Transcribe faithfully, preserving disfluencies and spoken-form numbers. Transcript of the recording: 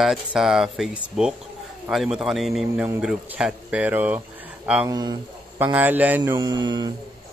Sa Facebook. Nakalimutan ko na yung name ng group chat, pero ang pangalan nung